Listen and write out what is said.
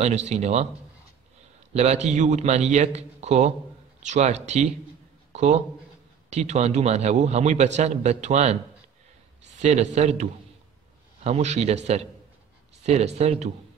ئەنووسینەوە. لەباتی u وتمان یەک کۆ چوار t کۆ t توان دوومان هەبوو، هەمووی بە چەند؟ بە توان سێ لەسەر دوو، هەمووشی لەسەر سێ لەسەر دوو.